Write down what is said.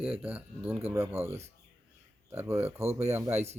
একটা drone camera পাওয়া গেছে। তারপরে খবর পাই আমরা আইছি।